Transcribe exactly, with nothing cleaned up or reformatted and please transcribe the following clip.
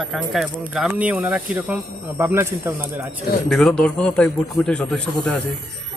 আকাঙ্ক্ষা এবং গ্রাম নিয়ে ওনারা কীরকম ভাবনা চিন্তা ওনাদের আছে। বিগত দশ বছর তাই বুথ কমিটির সদস্য পদে আছি।